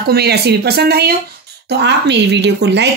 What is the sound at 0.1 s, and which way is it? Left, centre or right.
Speech, right.